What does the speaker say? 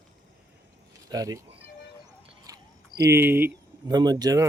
ದಾರಿ. ಈ ನಮ್ಮ ಜನ.